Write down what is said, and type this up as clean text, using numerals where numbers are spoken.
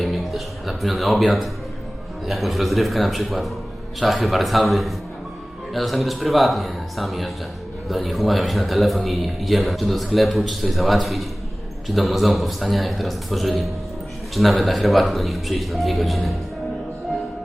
Mieli też zapewniony obiad, jakąś rozrywkę na przykład, szachy, warcaby. Ja czasami też prywatnie sam jeżdżę do nich, umawiam się na telefon i idziemy czy do sklepu, czy coś załatwić, czy do Muzeum Powstania, jak teraz tworzyli, czy nawet na herbatę do nich przyjść na 2 godziny.